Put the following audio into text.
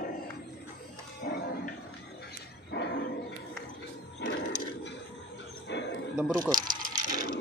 Dambaruker.